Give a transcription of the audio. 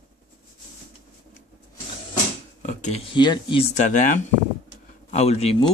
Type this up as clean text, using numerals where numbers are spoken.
Okay, here is the RAM. I will remove.